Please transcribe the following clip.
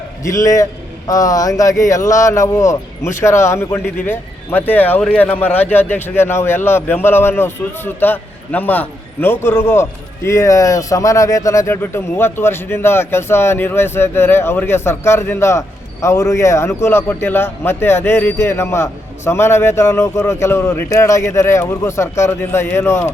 ಜಿಲ್ಲೆ. ಹಂಗಾಗಿ ಎಲ್ಲ ನಾವು ಮುಷ್ಕರ ಹಮ್ಮಿಕೊಂಡಿದ್ದೀವಿ. ಮತ್ತು ಅವರಿಗೆ, ನಮ್ಮ ರಾಜ್ಯಾಧ್ಯಕ್ಷರಿಗೆ ನಾವು ಎಲ್ಲ ಬೆಂಬಲವನ್ನು ಸೂಚಿಸುತ್ತಾ, ನಮ್ಮ ನೌಕರರಿಗೂ ಈ ಸಮಾನ ವೇತನ ಅಂತ ಹೇಳ್ಬಿಟ್ಟು 30 ವರ್ಷದಿಂದ ಕೆಲಸ ನಿರ್ವಹಿಸ್ತಾ ಇದ್ದಾರೆ. ಅವರಿಗೆ ಸರ್ಕಾರದಿಂದ ಅವರಿಗೆ ಅನುಕೂಲ ಕೊಟ್ಟಿಲ್ಲ. ಮತ್ತು ಅದೇ ರೀತಿ ನಮ್ಮ ಸಮಾನ ವೇತನ ನೌಕರರು ಕೆಲವರು ರಿಟೈರ್ಡ್ ಆಗಿದ್ದಾರೆ. ಅವ್ರಿಗೂ ಸರ್ಕಾರದಿಂದ ಏನು.